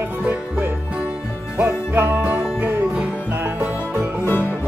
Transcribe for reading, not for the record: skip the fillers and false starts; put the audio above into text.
Request what God gave now took.